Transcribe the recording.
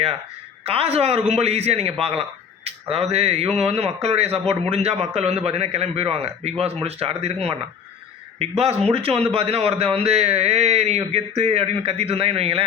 காசு வாங்குற கும்பல் ஈஸியாக நீங்கள் பார்க்கலாம். அதாவது இவங்க வந்து மக்களுடைய சப்போர்ட் முடிஞ்சால் மக்கள் வந்து பார்த்தீங்கன்னா கிளம்பி போயிடுவாங்க. பிக் பாஸ் முடிச்சுட்டு அடுத்து இருக்க மாட்டான். பிக் பாஸ் முடிச்சும் வந்து பார்த்தீங்கன்னா ஒருத்தன் வந்து ஏய் நீ கெத்து அப்படின்னு கத்திட்டு இருந்தாங்கன்னு வைங்களேன்.